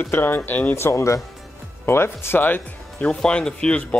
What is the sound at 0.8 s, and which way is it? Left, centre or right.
Speech, left.